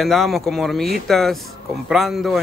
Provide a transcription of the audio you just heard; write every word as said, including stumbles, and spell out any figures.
Andábamos como hormiguitas comprando.